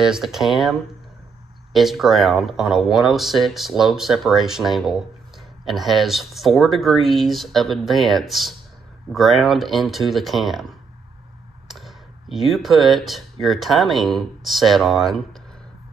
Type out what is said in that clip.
The cam is ground on a 106 lobe separation angle and has 4 degrees of advance ground into the cam. You put your timing set on.